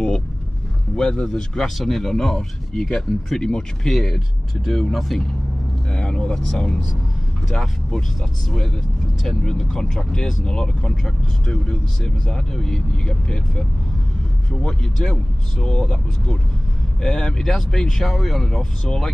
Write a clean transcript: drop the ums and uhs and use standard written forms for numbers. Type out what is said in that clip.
Whether there's grass on it or not, you're getting pretty much paid to do nothing. I know that sounds daft, but that's the way the tender and the contract is, and a lot of contractors do the same as I do. You get paid for what you do, so that was good. It has been showery on and off, so like